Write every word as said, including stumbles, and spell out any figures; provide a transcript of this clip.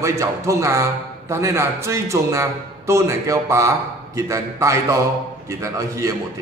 会脚痛啊，但是呢，最终呢，都能够把佢哋带到佢哋爱去的目的。